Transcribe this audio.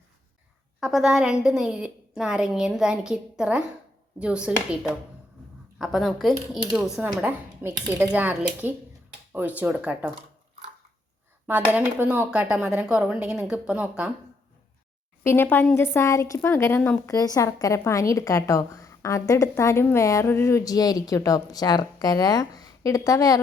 അപ്പോൾ അതാ 2 നാരങ്ങയിൽ നിന്ന് എനിക്ക് ഇത്ര ജ്യൂസ് കിട്ടിട്ടോ. അപ്പോൾ നമുക്ക് ഈ ജ്യൂസ് നമ്മുടെ മിക്സിയുടെ ജാറിലേക്ക് ഒഴിച്ചു കൊടുക്കാം കേട്ടോ. മധുരം ഇപ്പോൾ നോക്കാം കേട്ടോ. മധുരം കുറവുണ്ടെങ്കിൽ നിങ്ങൾക്ക് ഇപ്പോൾ നോക്കാം. പിന്നെ പഞ്ചസാരയ്ക്ക് പകരം നമുക്ക് ശർക്കര പാനി എടുക്കാം കേട്ടോ. അതെടുത്താലും വേറൊരു രുചിയായിരിക്കും കേട്ടോ. ശർക്കര എടുത്താൽ വേറെ.